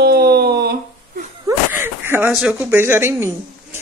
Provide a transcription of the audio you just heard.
Ela achou que o beijo era em mim.